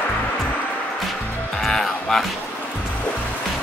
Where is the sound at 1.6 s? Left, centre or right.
Centre.